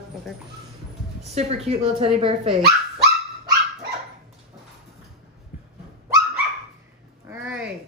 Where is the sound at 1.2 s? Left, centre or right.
Right.